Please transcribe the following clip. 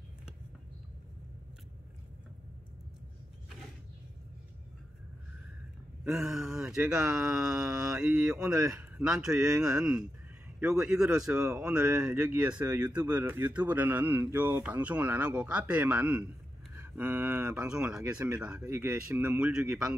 제가 이 오늘 난초 여행은 이거로서 오늘 여기에서 유튜브로는 요 방송을 안 하고 카페에만 방송을 하겠습니다. 이게 심는 물주기 방법.